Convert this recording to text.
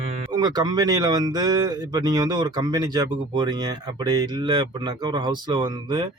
உங்கள் கம்பெனியில் வந்து இப்போ நீங்கள் வந்து ஒரு கம்பெனி ஜாப்புக்கு போகிறீங்க, அப்படி இல்லை அப்படின்னாக்கா ஒரு ஹவுஸில் வந்து.